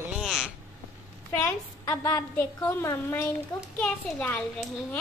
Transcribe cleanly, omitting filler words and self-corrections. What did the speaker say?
हैं। फ्रेंड्स, अब आप देखो मम्मा इनको कैसे डाल रही हैं।